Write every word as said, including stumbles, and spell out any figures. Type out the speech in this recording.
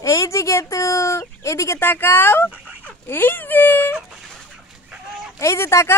এই যে গেতু, এদিকে তাকাও, এই যে, এই যে তাকাও।